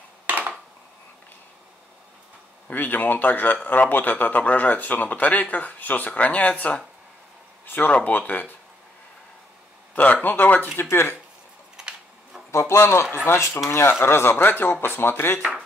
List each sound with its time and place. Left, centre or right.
0.3 s a sound: right
2.7 s speech: left
10.2 s speech: left
10.8 s speech: left
11.7 s a sound: centre
12.4 s speech: left